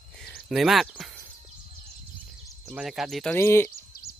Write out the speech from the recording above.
เหนื่อยมาก แต่บรรยากาศดีตอนนี้